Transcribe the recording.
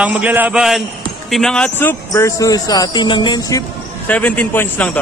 Ang maglalaban, team ng Atsup versus team ng Nenship. 17 points lang to.